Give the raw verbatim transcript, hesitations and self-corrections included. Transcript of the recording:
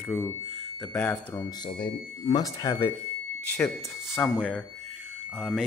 Through the bathroom, so they must have it chipped somewhere. Uh, maybe.